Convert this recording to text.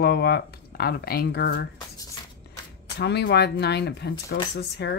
Blow up out of anger. Tell me why the Nine of Pentacles is here.